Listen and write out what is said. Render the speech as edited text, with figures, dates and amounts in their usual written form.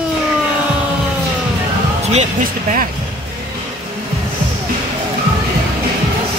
Juliet pushed it back.